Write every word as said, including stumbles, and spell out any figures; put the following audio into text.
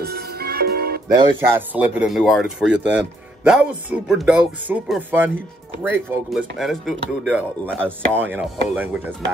They always try to slip in a new artist for your thing. That was super dope, super fun. He's great vocalist, man. This dude, dude did a, a song in a whole language that's not.